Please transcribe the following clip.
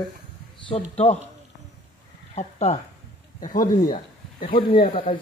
14 সপ্তাহ 100 দিনীয়া এটা।